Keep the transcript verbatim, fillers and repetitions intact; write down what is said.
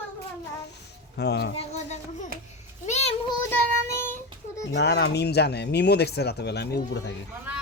হ্যাঁ। মিম হুদা। না না, মিম জানে, মিমও দেখছে রাতের বেলা, আমি উপরে থাকি।